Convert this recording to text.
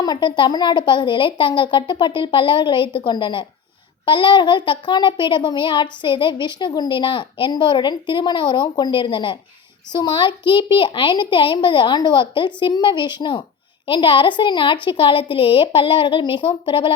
மற்றும் தமிழ்நாடு பகுதிகளை தங்கள் கட்டுப்பாட்டில் பல்லவர்கள் வைத்து கொண்டனர். பல்லவர்கள் தக்காண பீடபூமியை ஆட்சி செய்த விஷ்ணுகுண்டினா என்பவருடன் திருமண உறவும் கொண்டிருந்தனர். சுமார் கிபி 550 ஆண்டுவாக்கில் சிம்ம விஷ்ணு என்ற அரசரின் ஆட்சி காலத்திலேயே பல்லவர்கள் மிகவும் பிரபல.